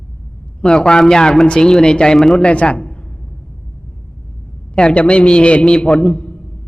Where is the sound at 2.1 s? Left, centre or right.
Centre.